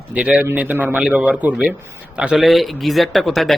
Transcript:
যেটা এমনি তো নর্মালি ব্যবহার করবে। আসলে গিজারটা কোথায়?